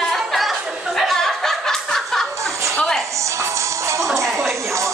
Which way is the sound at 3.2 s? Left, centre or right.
Right.